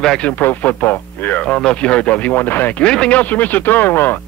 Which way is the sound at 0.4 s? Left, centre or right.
Left.